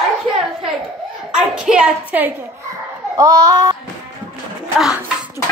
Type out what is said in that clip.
I can't take it. I can't take it. Oh.